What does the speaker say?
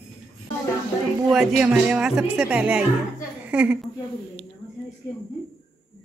तो बुआ जी हमारे वहाँ सबसे पहले आई है।